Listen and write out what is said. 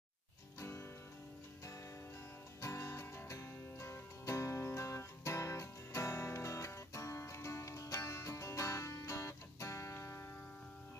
(no speech)